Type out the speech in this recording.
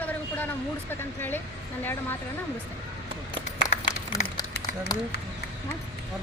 ಕೂಡ ನಾವು ಮೂಡಿಸ್ಬೇಕಂತ ಹೇಳಿ ನನ್ನ ಎರಡು ಮಾತುಗಳನ್ನ ಮುಗಿಸ್ತೇನೆ.